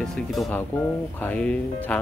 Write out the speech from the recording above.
쓰기도 하고 과일,